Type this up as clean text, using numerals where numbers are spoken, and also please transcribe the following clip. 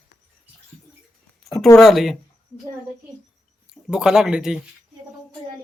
कुठवर आली? झालं की. भुका लागली ती. एखादा उकळी आली.